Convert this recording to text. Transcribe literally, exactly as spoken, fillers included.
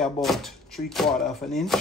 About three quarter of an inch.